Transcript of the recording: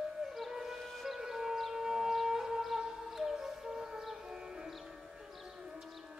(no speech)